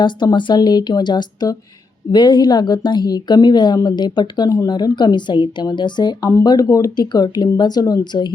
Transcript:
जास्त मसाले किंवा जास्त वेळही लागत नाही, कमी वेळामध्ये पटकन होणार आणि कमी साहित्यामध्ये असे आंबट गोड तिखट लिंबाचं लोणचं.